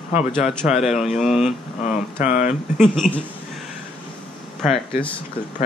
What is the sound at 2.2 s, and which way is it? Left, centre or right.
Speech, left.